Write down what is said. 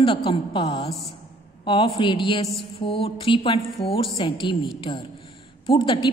The compass of radius 3.4 centimeter. Put the tip.